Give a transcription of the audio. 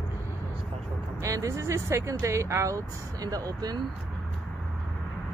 And this is his second day out in the open.